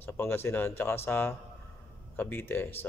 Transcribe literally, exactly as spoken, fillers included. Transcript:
Sa Pangasinan, tsaka sa Cavite. Sa